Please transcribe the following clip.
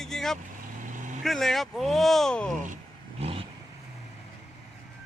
จริงๆครับ ขึ้นเลยครับ โอ้